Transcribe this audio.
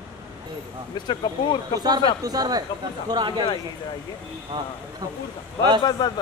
Mister Kapoor, Tushar भाई, तुषार भाई थोड़ा आगे आइए, इधर आइए। हाँ। कपूर साहब, बस बस बस।